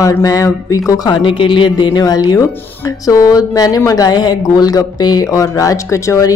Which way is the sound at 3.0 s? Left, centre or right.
Left.